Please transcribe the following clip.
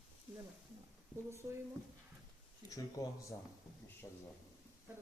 Нема. Голосуємо. Чуйко за. Мущак за.